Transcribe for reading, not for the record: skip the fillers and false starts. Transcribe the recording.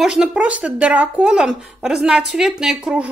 Можно просто дыроколом разноцветные кружочки.